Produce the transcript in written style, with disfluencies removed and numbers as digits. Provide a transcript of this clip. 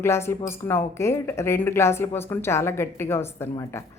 గ్లాసులు పోసుకున్నా ఓకే, 2 గ్లాసులు పోసుకుని చాలా గట్టిగా వస్తుంది అనమాట.